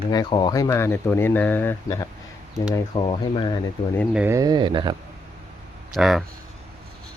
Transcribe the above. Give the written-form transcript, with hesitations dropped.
ยังไงขอให้มาในตัวนี้นะครับ ยังไงขอให้มาในตัวนี้เด้อนะครับ